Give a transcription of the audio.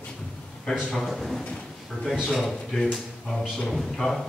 Thanks, Todd. Or thanks, Dave. So Todd?